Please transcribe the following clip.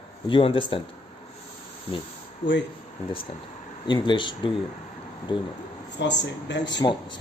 You understand me? Oui. Understand. English, do you know? Français, belge. Small.